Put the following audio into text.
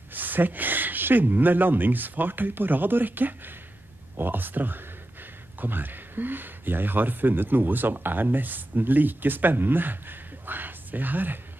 Seks skinnende landingsfartøy på rad og rekke. Og Astra, kom her. Jeg har funnet noe som er nesten like spennende. Se her.